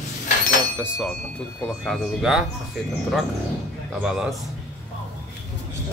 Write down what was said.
Pronto, pessoal, tá tudo colocado no lugar, tá feita a troca da balança.